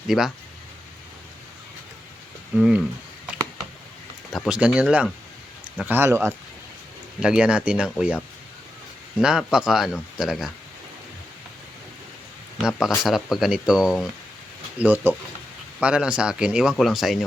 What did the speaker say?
Di ba? Tapos ganyan lang. Nakahalo at lagyan natin ng uyap. Napaka ano talaga. Napakasarap pag ganitong luto. Para lang sa akin, iwan ko lang sa inyo.